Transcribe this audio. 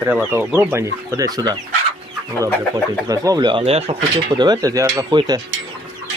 Крила то обрубані, ходи сюди. Ну добре, потім тебе зловлю, але я що хотів подивитись, я рахуйте.